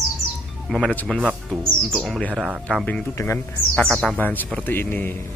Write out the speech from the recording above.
Memanajemen waktu untuk memelihara kambing itu dengan pakan tambahan seperti ini.